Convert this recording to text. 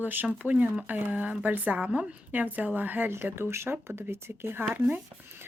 Шампунем, бальзамом. Я взяла гель для душа, подивіться, який гарний.